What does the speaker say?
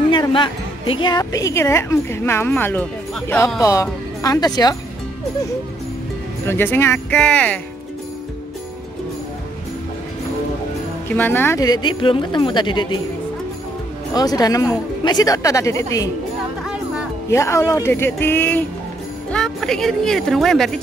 Anyar, Mbak. Iki apik iki rek, mama lho. Ya apa? Pantes ya. Belanja sing akeh. Gimana Dedek Ti? Belum ketemu tadi Dedek Ti? Oh, sudah nemu. Mek sitok tok ta Dedek Ti? Ya Allah Dedek Ti. Lapar ngirit-ngirit durung wae berarti.